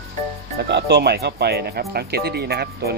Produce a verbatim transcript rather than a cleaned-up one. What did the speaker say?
แล้วก็เอาตัวใหม่เข้าไปนะครับ สังเกตที่ดีนะครับ ตัว